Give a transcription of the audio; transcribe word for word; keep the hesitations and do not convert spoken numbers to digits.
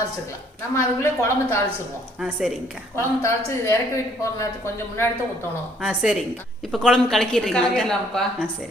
அரைச்சிக்கலாம். நம்ம அதுக்குள்ளே குழம்பு தாளிச்சிருவோம். ஆ சரிங்கக்கா. குழம்பு தாளிச்சு இதை இறக்கி வைக்க போகிற நேரத்துக்கு கொஞ்சம் முன்னாடி தான் ஊற்றணும். ஆ சரிங்க. இப்போ குழம்பு கலக்கிடுறீங்களா? கலக்கிடலாம்ப்பா. ஆ சரி.